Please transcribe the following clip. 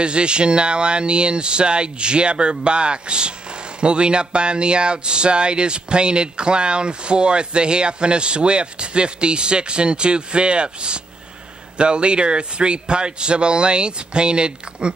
Position now on the inside, Jabberbox. Moving up on the outside is Painted Clown fourth, the half and a swift, 56 2/5. The leader, 3 parts of a length, Painted